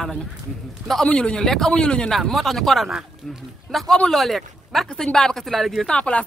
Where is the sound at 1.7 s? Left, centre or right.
Left.